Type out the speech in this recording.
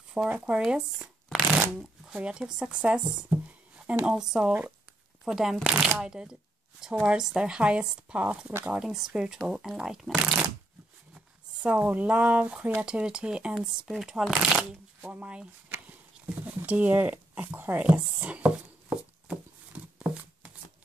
For Aquarius and creative success, and also for them to be guided towards their highest path regarding spiritual enlightenment. So love, creativity and spirituality for my dear Aquarius.